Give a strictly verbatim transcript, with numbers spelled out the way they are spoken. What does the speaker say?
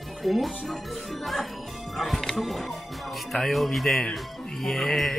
面白くなかった。来たよ、美電。イエーイ。